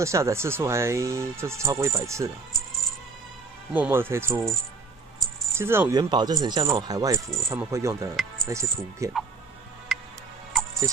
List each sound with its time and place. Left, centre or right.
0.0 s speech: centre
3.7 s speech: centre
5.5 s speech: centre
9.9 s music: centre